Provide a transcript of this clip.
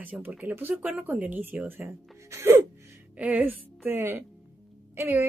Porque le puso el cuerno con Dionisio, o sea. Anyway.